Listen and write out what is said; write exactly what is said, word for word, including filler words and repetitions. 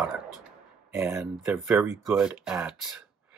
And they're very good at